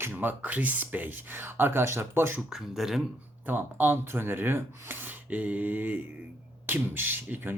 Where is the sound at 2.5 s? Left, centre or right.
Centre.